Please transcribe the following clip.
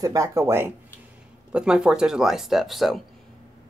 It back away with my 4th of July stuff. So.